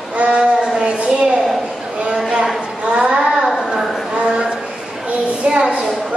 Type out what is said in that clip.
Mai chyu, ya ga, a, ma, a, i sa shakwa.